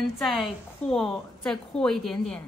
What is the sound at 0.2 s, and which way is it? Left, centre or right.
A woman's voice, centre.